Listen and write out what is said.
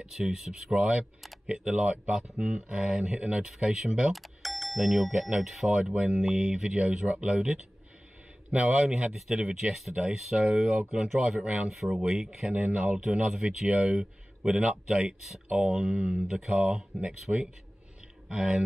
To subscribe, hit the like button and hit the notification bell. Then you'll get notified when the videos are uploaded. Now, I only had this delivered yesterday, so I'm going to drive it round for a week and then I'll do another video with an update on the car next week. And